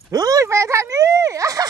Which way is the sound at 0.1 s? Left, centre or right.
Centre.